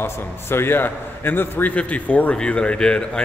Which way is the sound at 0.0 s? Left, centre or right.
Left.